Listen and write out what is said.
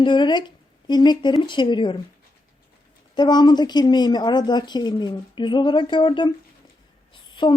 Örerek ilmeklerimi çeviriyorum. Devamındaki ilmeğimi, aradaki ilmeğimi düz olarak ördüm. Son.